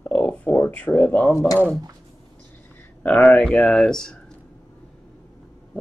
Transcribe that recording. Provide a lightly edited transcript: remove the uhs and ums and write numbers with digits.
04 Trevon Bottom. All right, guys.